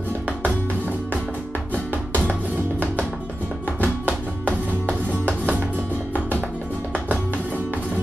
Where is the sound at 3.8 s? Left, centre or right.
Right.